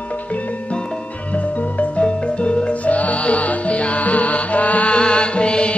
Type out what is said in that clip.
Setia hati.